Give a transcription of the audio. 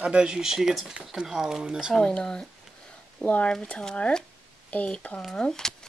I bet you she gets a fucking holo in this one. Probably not. Larvitar, Aipom.